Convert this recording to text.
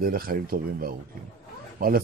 לחיים טובים וארוכים.